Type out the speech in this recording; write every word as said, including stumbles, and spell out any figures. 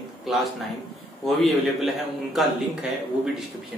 Class nine, वो भी available है, उनका लिंक है वो भी डिस्क्रिप्शन।